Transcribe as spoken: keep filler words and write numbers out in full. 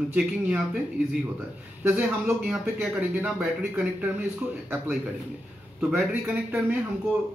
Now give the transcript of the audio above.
Checking यहाँ पे easy होता है। जैसे हम लोग यहाँ पे क्या करेंगे ना, बैटरी कनेक्टर में इसको अप्लाई करेंगे। तो बैटरी कनेक्टर में हमको।